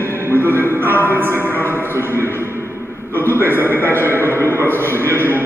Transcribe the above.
Moi drodzy, w Afryce każdy w coś wierzy. To tutaj zapytacie choćby u was w Siewierzu,